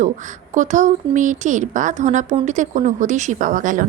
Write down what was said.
কোথাও মেয়েটির বা ধনা পণ্ডিতের কোনো হদিশই পাওয়া গেল।